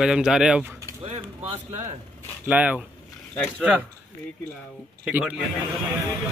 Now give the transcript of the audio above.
हम जा रहे हैं अब। मास्क लाया हूँ एक्स्ट्रा एक ही लाया हूँ, एक और लिया।